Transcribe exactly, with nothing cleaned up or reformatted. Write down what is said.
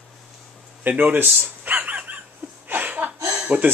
And notice what the